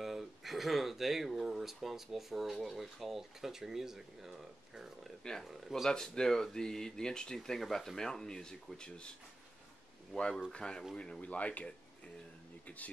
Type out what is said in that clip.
They were responsible for what we call country music now, apparently. Yeah. Well, that's the interesting thing about the mountain music, which is why we were kind of, you know, we like it, and you could see.